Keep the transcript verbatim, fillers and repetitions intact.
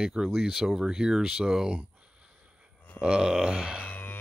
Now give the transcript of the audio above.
Acre lease over here, so uh,